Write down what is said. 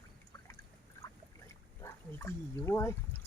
Dio ai.